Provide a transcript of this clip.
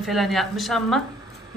Falan yapmış ama.